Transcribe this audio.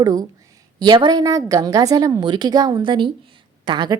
ఎవరైనా గంగాజలం మురికిగా ఉందని తాగ.